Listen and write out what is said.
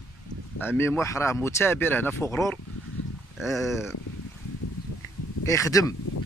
عمي موح راه متابر هنا في غرور، كيخدم.